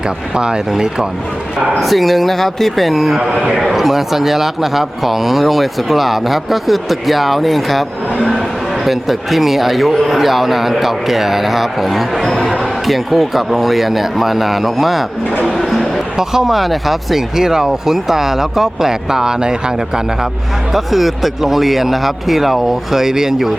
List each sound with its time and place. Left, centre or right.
0.7 s speech: centre
1.7 s a man's voice: centre
16.1 s speech: centre
20.7 s a man's voice: centre